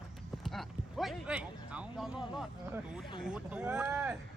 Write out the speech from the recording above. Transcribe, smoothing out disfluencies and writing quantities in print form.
เฮ้ย เฮ้ย เอา ตูดตูดตูด